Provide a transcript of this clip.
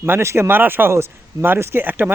মানুষকে মারা সহজ, মানুষকে একটা।